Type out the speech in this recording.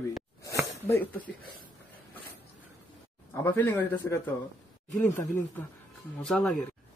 ভাই উঠতেছি। আবার ফিলিং হইতেছে কত? ফিলিংটা মজা লাগে।